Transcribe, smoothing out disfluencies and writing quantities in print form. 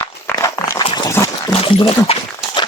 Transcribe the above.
Tara, tara, tara, sundan natin.